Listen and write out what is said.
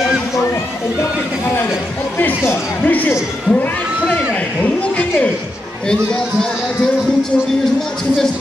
Uitgekomen om dat dicht te gaan rijden. Op piste, Monsieur Brian Vreewijk, looking good. Inderdaad, hij rijdt heel goed op de eerste plaats gevestigd.